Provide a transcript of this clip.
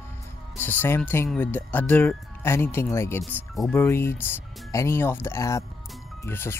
So same thing with the other anything, like it's Uber Eats, any of the app, you subscribe.